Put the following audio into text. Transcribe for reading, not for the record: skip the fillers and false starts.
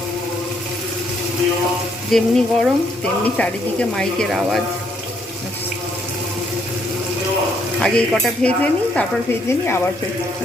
যেমনি গরম তেমনি চারিদিকে মাইকের আওয়াজ। আগে এই কটা ভেজে নিই, তারপর ভেজে নিই, আবার ফের।